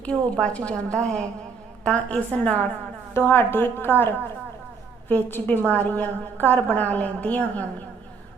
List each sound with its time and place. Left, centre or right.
0.0 s a woman's voice: centre
3.2 s a woman's voice: left